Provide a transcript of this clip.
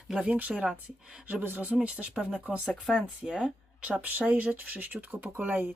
Dla większej racji, żeby zrozumieć też pewne konsekwencje, trzeba przejrzeć wszyściutko po kolei.